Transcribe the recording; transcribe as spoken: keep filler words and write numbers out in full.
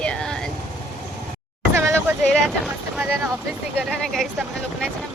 અમે લોકો જઈ રહ્યા છે મસ્ત મજાના ઓફિસથી ઘરે અને ગાઈસ, તમને લોકોને છે ને.